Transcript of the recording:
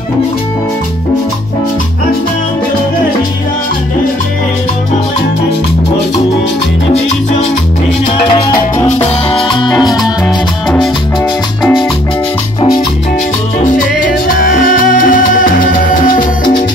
A cambio de vida le dieron la muerte por su beneficio y nadie. En soledad.